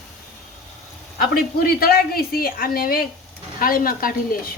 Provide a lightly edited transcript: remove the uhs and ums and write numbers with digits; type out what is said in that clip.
આપણી પૂરી તળાઈ ગઈ છે, આને હવે થાળીમાં કાઢી લઈશું.